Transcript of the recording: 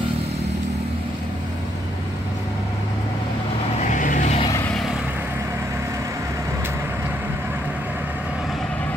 (no speech)